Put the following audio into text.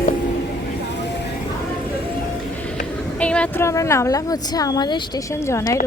এইমাত্র আমরা নামলাম হচ্ছে আমাদের স্টেশন জনাই।